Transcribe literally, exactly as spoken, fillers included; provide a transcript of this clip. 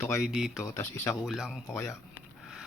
Kayo dito, tas isa kulang, o kaya.